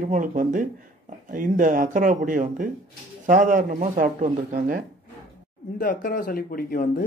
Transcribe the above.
இருமலுக்கு வந்து இந்த அக்கரா பொடியை வந்து சாதாரணமாக சாப்பிட்டு வந்திருக்காங்க. இந்த அக்கரா சளி பொடிக்கு வந்து.